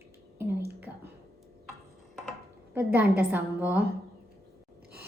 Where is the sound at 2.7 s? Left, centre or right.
Centre.